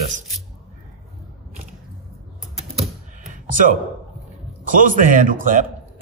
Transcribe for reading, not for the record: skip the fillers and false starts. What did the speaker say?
So, close the handle clamp.